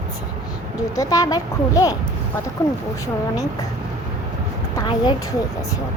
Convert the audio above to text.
জুতোটা আবার খুলে কতক্ষণ বসে অনেক টায়ার্ড হয়ে গেছে।